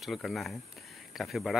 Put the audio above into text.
Install करना है। काफ़ी बड़ा।